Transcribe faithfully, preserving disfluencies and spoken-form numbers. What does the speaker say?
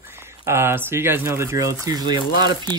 Uh, so you guys know the drill. It's usually a lot of pieces.